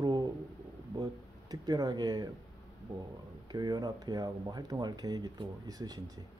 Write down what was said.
뭐 특별하게 뭐 교회연합회하고 뭐 활동할 계획이 또 있으신지?